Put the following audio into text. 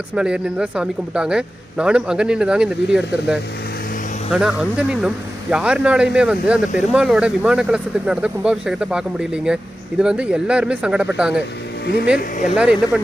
மேலே ஏறி நின்று தான் சாமி கும்பிட்டாங்க. நானும் அங்கே நின்று தாங்க இந்த வீடியோ எடுத்திருந்தேன். ஆனால் அங்கே நின்னும் யாருனாலையுமே வந்து அந்த பெருமாளோட விமான கலசத்துக்கு நடந்த கும்பாபிஷேகத்தை பார்க்க முடியலைங்க. இது வந்து எல்லாருமே சங்கடப்பட்டாங்க. இனிமேல் எல்லாரும் என்ன